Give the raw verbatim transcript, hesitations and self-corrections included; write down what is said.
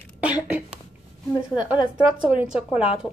Scusa, ora strozzo con il cioccolato.